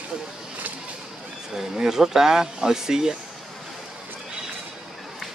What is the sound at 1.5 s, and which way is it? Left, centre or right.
Speech, centre.